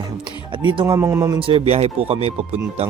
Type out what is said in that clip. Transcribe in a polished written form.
At dito nga mga ma'am and sir, biyahe po kami papuntang